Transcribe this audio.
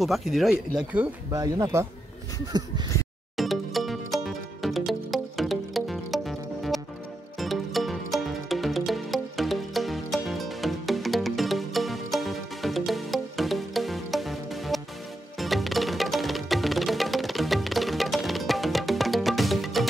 Au parc, et déjà, la queue, bah, il n'y en a pas.